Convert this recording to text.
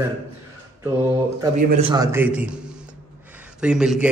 तो तब ये मेरे साथ गई थी, तो ये मिल के।